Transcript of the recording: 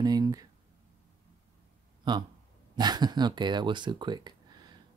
Oh, okay, that was too quick.